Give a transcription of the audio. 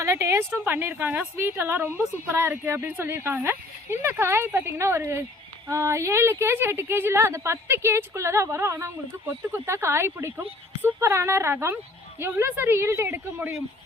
நல்லா டேஸ்ட்டும் பண்ணியிருக்காங்க. ஸ்வீட்டெல்லாம் ரொம்ப சூப்பராக இருக்குது அப்படின்னு சொல்லியிருக்காங்க. இந்த காய் பார்த்தீங்கன்னா ஒரு 7 கேஜி 8 கேஜியில் அது 10 கேஜிக்குள்ளே தான் வரும். ஆனால் உங்களுக்கு கொத்து கொத்தாக காய் பிடிக்கும். சூப்பரான ரகம். எவ்வளோ சார் ஈல்டு எடுக்க முடியும்?